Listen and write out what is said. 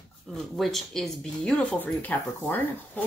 which is beautiful for you, Capricorn.